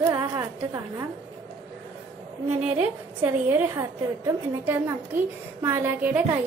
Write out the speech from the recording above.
ആ ഹാർട്ട് കാണാം. ഇങ്ങനെയൊരു ചെറിയൊരു ഹാർട്ട് കിട്ടും. എന്നിട്ട് അത് നമുക്ക് ഈ മാലാഖയുടെ കൈ.